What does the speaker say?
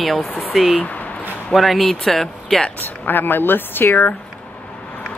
Meals to see what I need to get. I have my list here.